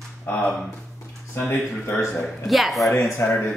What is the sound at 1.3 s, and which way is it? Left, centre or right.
Speech, left.